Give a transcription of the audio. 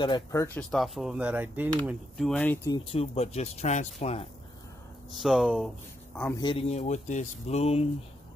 That I purchased off of them that I didn't even do anything to but just transplant. So I'm hitting it with this Bloom.